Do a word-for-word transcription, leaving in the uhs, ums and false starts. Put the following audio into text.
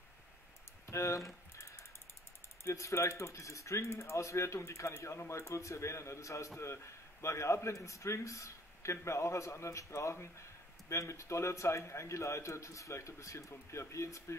Ähm, jetzt vielleicht noch diese String-Auswertung, die kann ich auch noch mal kurz erwähnen. Das heißt, äh, Variablen in Strings kennt man auch aus anderen Sprachen, werden mit Dollarzeichen eingeleitet, ist vielleicht ein bisschen von P H P inspiriert.